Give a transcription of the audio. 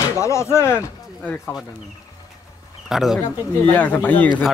ভালো আছেন? এই খাবার দেন। আরে দাও। ইয়ে আছে, ভাঙিয়ে গেছে।